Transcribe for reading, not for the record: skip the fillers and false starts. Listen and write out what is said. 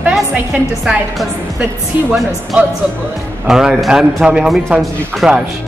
Best, I can't decide because the tea one was also good. All right, and tell me, how many times did you crash?